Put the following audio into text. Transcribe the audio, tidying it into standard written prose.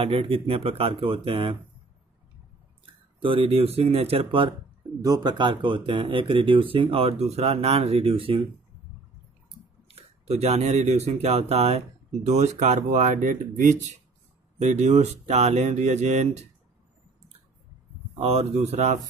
Carbohydrate कितने प्रकार के होते हैं? तो रिड्यूसिंग नेचर पर दो प्रकार के होते हैं, एक रिड्यूसिंग और दूसरा नॉन रिड्यूसिंग। तो जानिए रिड्यूसिंग क्या होता है। Those carbohydrate which reduce Tollens reagent, और दूसरा।